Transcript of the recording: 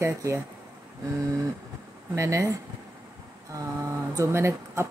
क्या किया, मैंने जो मैंने।